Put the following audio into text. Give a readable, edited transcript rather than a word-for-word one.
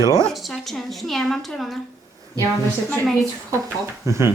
Zielone? Jeszcze czynsz. Nie, mam czerwone. Ja mam 25 w hop hop.